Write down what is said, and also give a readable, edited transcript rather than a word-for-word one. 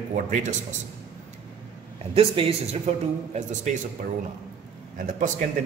quadratus muscle. And this space is referred to as the space of Parona. And the pus can then